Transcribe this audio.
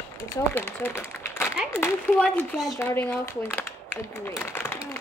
It's open, it's open. I don't know what is that. Starting off with a grape.